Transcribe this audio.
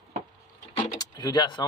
Judiação.